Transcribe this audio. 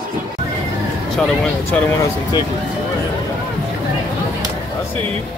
Try to win her some tickets. I see you.